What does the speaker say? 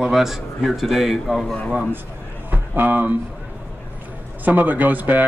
Of us here today, all of our alums. Some of it goes back.